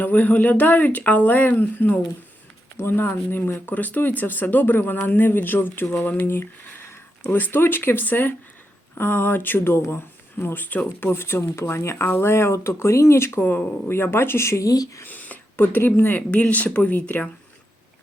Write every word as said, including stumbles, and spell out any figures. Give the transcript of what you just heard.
Виглядають, але, ну, вона ними користується, все добре, вона не віджовтювала мені листочки, все а, чудово, ну, в цьому плані. Але от коріннячко, я бачу, що їй потрібне більше повітря.